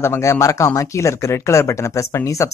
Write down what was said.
அவங்க மறக்காம கீழ இருக்க ரெட் கலர் பட்டனை பிரஸ் பண்ணி.